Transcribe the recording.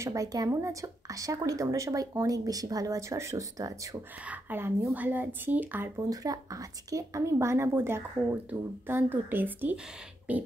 সবাই কেমন আছো? আশা করি তোমরা সবাই অনেক বেশি ভালো আছো আর সুস্থ আছো, আর আমিও ভালো আছি। আর বন্ধুরা, আজকে আমি বানাবো দেখো দুর্দান্ত টেস্টি।